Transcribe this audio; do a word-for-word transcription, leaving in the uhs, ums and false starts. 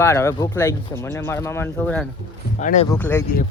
બાર. હવે ભૂખ લાગી છે મને, મારા મામાના છોકરાને, આને ભૂખ લાગી છે.